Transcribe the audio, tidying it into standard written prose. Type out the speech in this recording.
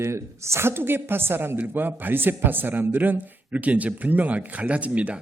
사두개파 사람들과 바리새파 사람들은 이렇게 이제 분명하게 갈라집니다.